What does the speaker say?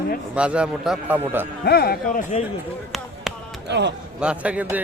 মাজা মোটা, পা মোটা। হ্যাঁ, বাচ্চা কিন্তু।